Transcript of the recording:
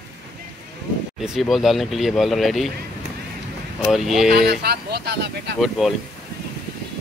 तीसरी बॉल डालने के लिए बॉलर रेडी और ये गुड बॉलिंग।